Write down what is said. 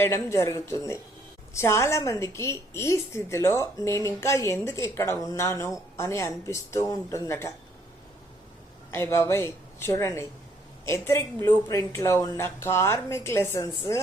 చేయడం జరుగుతుంది. చాలామందికి ఈ స్థితిలో నేను ఇంకా ఎందుకు ఇక్కడ ఉన్నాను అని అనిపిస్తూ ఉంటుందట. అయ్య బాబాయ్, చూడండి, ఎథరిక్ బ్లూ ప్రింట్లో ఉన్న కార్మిక్ లెసన్స్.